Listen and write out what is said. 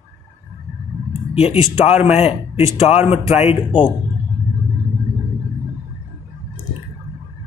ये स्टॉर्म है, storm tried okay.